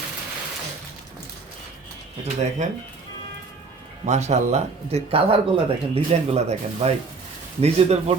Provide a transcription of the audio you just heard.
একটু দেখেন, মাশাআল্লাহ, যে কালারগুলো দেখেন, ডিজাইনগুলো দেখেন ভাই, নিজেদের।